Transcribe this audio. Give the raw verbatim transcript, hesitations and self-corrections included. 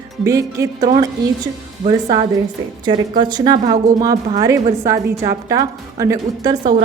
બે કે ત્રણ ઇંચ વરસાદ રહેશે, જ્યારે કચ્છના ભાગોમાં ભારે વરસાદી ઝાપટા અને ઉત્તર સૌરાષ્ટ્ર.